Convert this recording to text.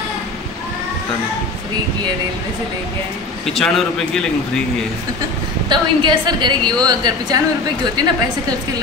पता नहीं। फ्री की है, रेलवे से लेके आए। 95 रुपए की, लेकिन फ्री की है। तो इनके असर करेगी वो, अगर 95 रुपए की होती ना, पैसे खर्च के।